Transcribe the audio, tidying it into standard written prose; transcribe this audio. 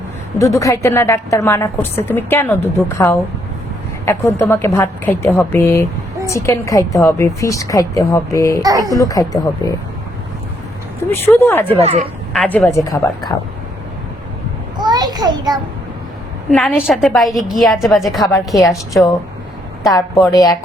দুধু খাইতে না ডাক্তার মানা করছে, তুমি কেন দুধু খাও? এখন তোমাকে ভাত খাইতে হবে, চিকেন খাইতে হবে, ফিশ খাইতে হবে, এগুলো খাইতে হবে। তুমি শুধু আজে বাজে আজে বাজে খাবার খাও। কই খাইলাম? নানের সাথে বাইরে গিয়ে আজে বাজে খাবার খেয়ে আসছো, তারপরে।